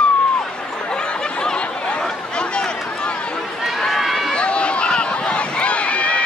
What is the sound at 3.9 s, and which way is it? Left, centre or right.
Run, centre.